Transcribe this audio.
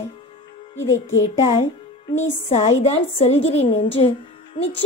இதை கேட்டால் நீ சாய்தான் சொல்கிறேன் என்று.